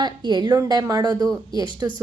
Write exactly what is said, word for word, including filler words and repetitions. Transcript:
ಎಳ್ಳುಂಡೆ ಮಾಡೋದು ಎಷ್ಟು.